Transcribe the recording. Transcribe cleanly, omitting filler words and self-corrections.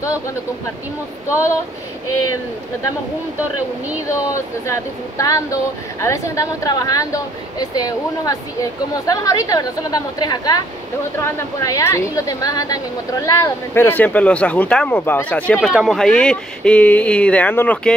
Todos, cuando compartimos todos, estamos juntos, reunidos, o sea, disfrutando. A veces andamos trabajando, unos así, como estamos ahorita, ¿verdad? Solo andamos tres acá, los otros andan por allá, sí, y los demás andan en otro lado, ¿me entiendes? Pero siempre los juntamos, va, o sea, siempre estamos ahí y dejándonos que.